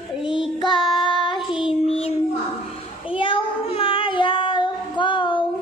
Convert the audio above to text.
Likahimin yauma.